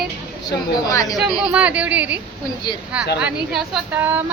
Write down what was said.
Shambhu Mahadev. Shambhu Mahadev dairy. Kunjir. हा, आणि ह्या स्वतः.